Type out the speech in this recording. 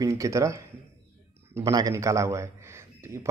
Pin की तरह बना के निकाला हुआ है।